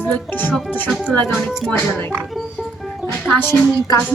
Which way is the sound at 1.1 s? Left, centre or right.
Centre.